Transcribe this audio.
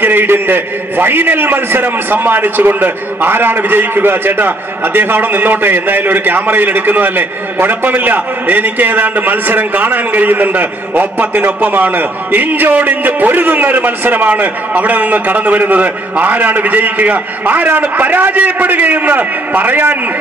ഗ്രേഡിന്റെ final മത്സരം സമ്മാനിച്ചുകൊണ്ട് ആരാണ് വിജയിക്കുക? ചേട്ടാ, അദ്ദേഹം അവിടെ നിന്നോട്ടെ, എന്തായാലും ഒരു ക്യാമറയിൽ എടുക്കുന്നതല്ലേ, കുഴപ്പമില്ല. എനിക്ക് ഏതാണ്ട് മത്സരം കാണാൻ കഴിയുന്നുണ്ട്. ഒപ്പത്തിനൊപ്പമാണ്, ഇഞ്ചോടിഞ്ച് പൊരുതുന്ന ഒരു മത്സരമാണ് അവിടെ നിന്ന് കടന്നു വരുന്നത്. ആരാണ് വിജയിക്കുക, ആരാണ് പരാജയപ്പെടുകയെന്ന് പറയാൻ